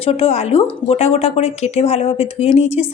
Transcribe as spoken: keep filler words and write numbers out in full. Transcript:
ছোটো আলু গোটা গোটা করে কেটে ভালোভাবে ধুয়ে নিয়েছি।